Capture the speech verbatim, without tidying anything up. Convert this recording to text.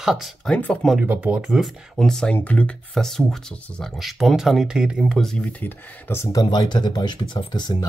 hat, einfach mal über Bord wirft und sein Glück versucht sozusagen. Spontanität, Impulsivität, das sind dann weitere beispielhafte Szenarien.